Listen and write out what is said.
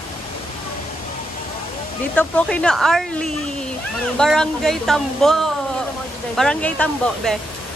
Dito po kina Arlie. Barangay Tambo. Barangay Tambo, be.